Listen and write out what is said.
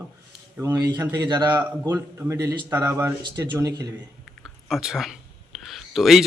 এবং এইখান থেকে যারা গোল্ড মেডেলিস্ট তারা আবার স্টেট জোনে খেলবে। আচ্ছা, তো এই।